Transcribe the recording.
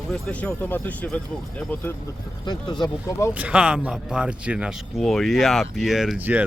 Wy jesteście automatycznie we dwóch, nie? Bo ten, kto zabukował, Ta ma parcie na szkło, ja pierdzielę.